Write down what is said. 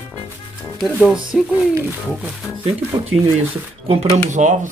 Deu 5 e pouco. 5 e pouquinho isso. Compramos ovos.